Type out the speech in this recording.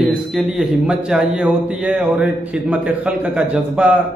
इसके लिए हिम्मत चाहिए होती है और एक खिदमत खल्क का जज्बा।